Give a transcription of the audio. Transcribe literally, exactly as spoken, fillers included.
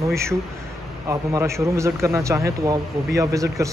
No issue. आप हमारा showroom visit करना चाहें तो आप वो भी आप विज़िट कर।